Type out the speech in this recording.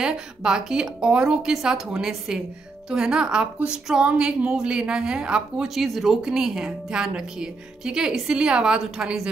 बाकी औरों के साथ होने से। तो है ना, आपको स्ट्रॉन्ग एक मूव लेना है, आपको वो चीज़ रोकनी है, ध्यान रखिए, ठीक है। इसीलिए आवाज़ उठानी।